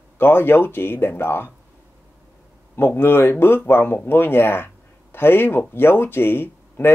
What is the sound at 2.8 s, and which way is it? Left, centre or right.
Speech, left.